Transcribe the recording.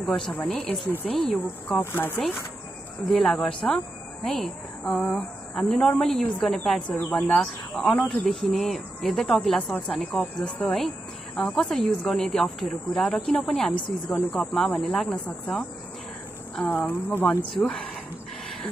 गर्छ भने यसले चाहिँ यो कपमा चाहिँ भेला गर्छ है। हामीले नर्मली युज गर्ने प्याड्सहरू भन्दा अनौठो देखिने, हेर्दै टकिला सर्छ भने कप जस्तो है। कसरी युज गर्ने यति अप्ठ्यारो कुरा र किन पनि हामी स्विच गर्नु कपमा भन्ने लाग्न सक्छ। म भन्छु।